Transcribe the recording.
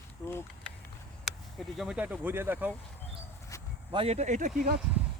তো এটি জমিটা একটু ঘুরিয়ে দেখাও ভাই। এটা এটা কি গাছ?